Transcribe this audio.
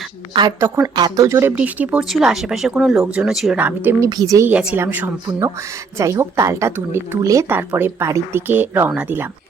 আর তখন এত জোরে বৃষ্টি পড়ছিল, আশেপাশে কোনো লোকজনও ছিল না, আমি তো এমনি ভিজেই গেছিলাম সম্পূর্ণ। যাই হোক, তালটা তুলে তুলে তারপরে বাড়ির দিকে রওনা দিলাম।